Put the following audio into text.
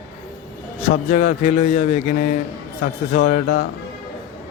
সব জায়গায় ফেল হয়ে যাবে, এখানে সাকসেস হওয়ার একটা।